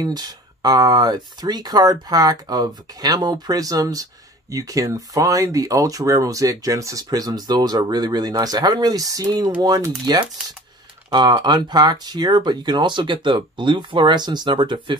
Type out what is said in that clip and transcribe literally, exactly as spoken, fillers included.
Uh, three card pack of Camo Prizms. You can find the ultra rare Mosaic Genesis Prizms. Those are really, really nice. I haven't really seen one yet uh, unpacked here, but you can also get the blue fluorescence number to fifty.